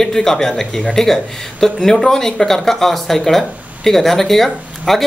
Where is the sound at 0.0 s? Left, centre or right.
Centre.